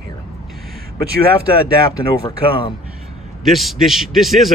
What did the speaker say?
Here. But you have to adapt and overcome. This is